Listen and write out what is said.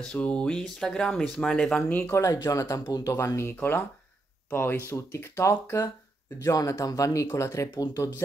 Su Instagram Ismaele Vannicola e Jonathan.Vannicola. Poi su TikTok Jonathan Vannicola 3.0.